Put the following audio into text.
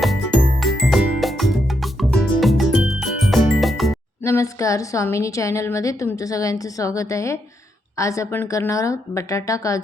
नमस्कार, स्वामिनी चॅनलमध्ये तुमचं सगळ्यांचं स्वागत आहे. आज आपण करणार आहोत बटाटा काजू.